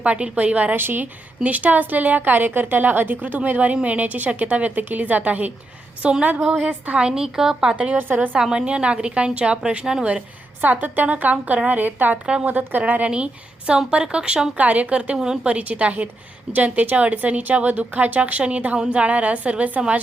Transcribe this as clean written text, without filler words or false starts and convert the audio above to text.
पाटील परिवाराशी निष्ठा असलेल्या या कार्यकर्त्याला अधिकृत उमेदवारी मिळण्याची शक्यता व्यक्त केली जात आहे. सोमनाथ भाऊ हे स्थानिक पातळीवर सर्वसामान्य नागरिकांच्या प्रश्नांवर सातत्यानं काम करणारे, तात्काळ मदत करणारे आणि संपर्कक्षम कार्यकर्ते म्हणून परिचित आहेत. जनतेच्या अडचणीच्या व दुःखाच्या क्षणी धावून जाणारा, सर्व समाज.